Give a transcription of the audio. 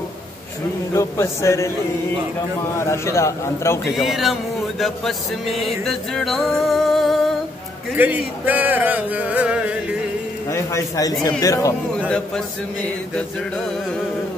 شونډو پسرلی کما. راشده انترا وخېژوه. ډېره موده پس مې د زړه کلي ته راغلې. های های ساحل صاحب، ډېر ښه. موده پس مې د زړه.